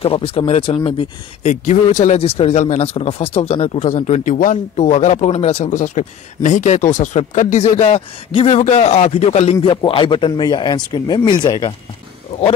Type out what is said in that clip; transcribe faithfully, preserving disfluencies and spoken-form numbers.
का वापस का मेरे चैनल में भी एक गिव अवे चला है जिसका रिजल्ट मैं अनाउंस करूंगा first of January two thousand twenty one. तो अगर आप लोगों ने मेरा चैनल को सब्सक्राइब नहीं किया है तो सब्सक्राइब कर दीजिएगा। गिव अवे का वीडियो का लिंक भी आपको आई बटन में या एंड स्क्रीन में मिल जाएगा। और।